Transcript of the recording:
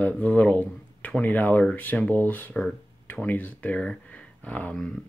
The little $20 symbols or 20s there.